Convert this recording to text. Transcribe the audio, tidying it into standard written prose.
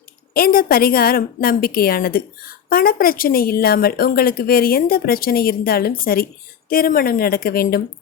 இந்த பரிகாரம் நம்பிக்கையானது. பண பிரச்சனை இல்லாமல் உங்களுக்கு வேறு எந்த பிரச்சனை இருந்தாலும் சரி, திருமணம் நடக்க வேண்டும்.